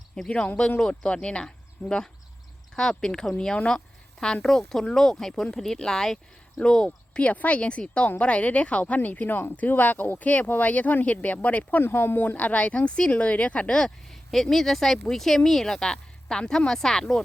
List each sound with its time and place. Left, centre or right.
0.3 s speech: left
11.8 s speech: left; by 13.9 s centre
14.1 s speech: centre